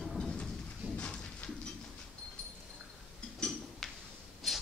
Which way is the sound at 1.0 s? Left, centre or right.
Left.